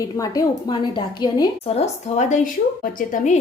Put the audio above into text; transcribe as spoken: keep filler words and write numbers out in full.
Minute માટે ઉપમાને ઢાંકી અને સરસ થવા દઈશું. વચ્ચે તમે.